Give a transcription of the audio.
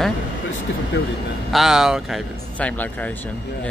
But it's a different building now. Oh, okay, but it's the same location. Yeah.